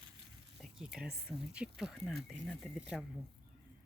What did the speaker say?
Такий красунчик пухнатий, на тобі траву.